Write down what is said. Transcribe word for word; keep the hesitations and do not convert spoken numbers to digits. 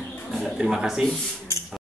Terima kasih.